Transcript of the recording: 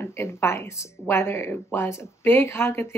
advice, whether it was a big hug at the